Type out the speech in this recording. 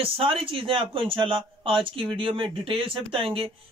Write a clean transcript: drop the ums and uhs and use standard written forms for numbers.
ये सारी चीज़ें आपको इंशाल्लाह आज की वीडियो में डिटेल से बताएंगे।